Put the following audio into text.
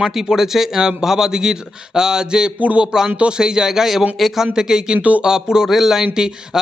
মাটি পড়েছে ভাবাদিঘির যে পূর্ব প্রান্ত সেই জায়গায়, এবং এখান থেকেই কিন্তু পুরো রেল লাইনটি